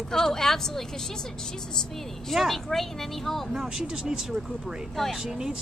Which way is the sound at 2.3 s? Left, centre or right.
Centre.